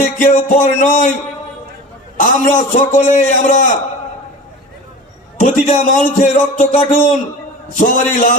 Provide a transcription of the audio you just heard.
কেউ পর নয়, আমরা সকলে আমরা প্রতিটা মানুষের রক্ত কাটুন, সবারই লাল।